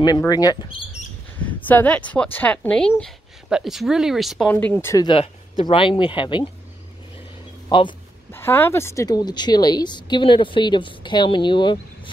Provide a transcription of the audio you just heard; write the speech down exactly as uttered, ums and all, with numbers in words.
Remembering it. So that's what's happening, but it's really responding to the, the rain we're having. I've harvested all the chilies, given it a feed of cow manure.